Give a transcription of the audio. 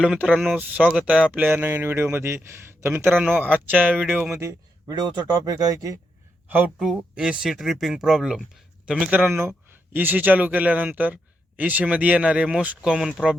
Hello मित्रांनो, स्वागत आहे आपल्या या नवीन व्हिडिओमध्ये. तर मित्रांनो, आजच्या या व्हिडिओचा टॉपिक आहे की how to AC tripping problem. तर मित्रांनो, AC चालू केल्यानंतर ACमध्ये येणारे most common problem.